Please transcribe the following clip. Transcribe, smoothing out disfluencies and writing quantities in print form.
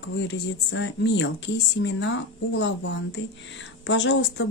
Выразиться, мелкие семена у лаванды. Пожалуйста,